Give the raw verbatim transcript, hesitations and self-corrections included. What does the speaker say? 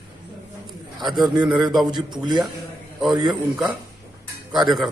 आदरणीय नरेश बाबूजी पुगलिया और ये उनका कार्यकर्ता।